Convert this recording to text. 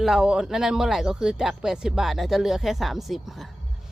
เรานั่นเมื่อไหร่ก็คือจาก80 บาทนะจะเหลือแค่30ค่ะ